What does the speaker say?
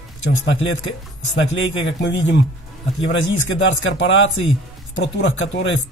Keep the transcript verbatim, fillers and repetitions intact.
Причем с наклейкой, с наклейкой, как мы видим, от Евразийской дартс корпорации, в протурах которой.